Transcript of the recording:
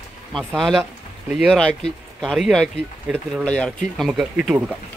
മസാല ക്ലിയറാക്കി കറിയാക്കി എടുത്തിട്ടുള്ള ഇറച്ചി നമുക്ക് ഇട്ട് കൊടുക്കാം.